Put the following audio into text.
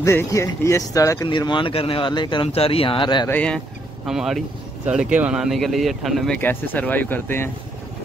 देखिए ये सड़क निर्माण करने वाले कर्मचारी यहाँ रह रहे हैं हमारी सड़कें बनाने के लिए। ठंड में कैसे सरवाइव करते हैं।